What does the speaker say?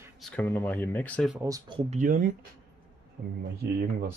Jetzt können wir nochmal hier MagSafe ausprobieren. Wenn wir mal hier irgendwas